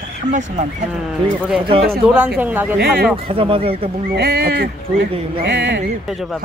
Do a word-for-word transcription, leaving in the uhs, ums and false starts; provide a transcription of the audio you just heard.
한 번씩만 타줘. 음, 물에 가자. 노란색 나게 예. 타서. 가자마자 여기다 물로 예. 같이 줘야 되겠네. 예. 줘봐.